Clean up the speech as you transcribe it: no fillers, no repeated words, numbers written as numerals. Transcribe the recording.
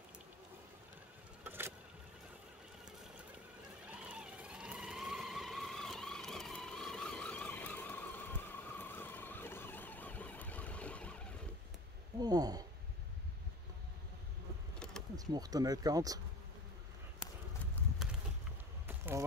Oh, das macht er nicht ganz. Aber